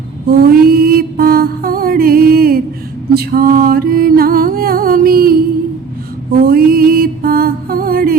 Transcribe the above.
ওই পাহাড়ের ঝর্ণায় আমি, ওই পাহাড়ে।